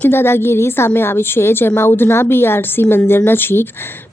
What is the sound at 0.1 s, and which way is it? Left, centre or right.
A woman's voice, left.